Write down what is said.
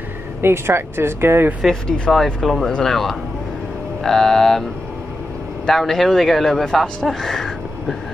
These tractors go 55 kilometers an hour. Down a hill they go a little bit faster.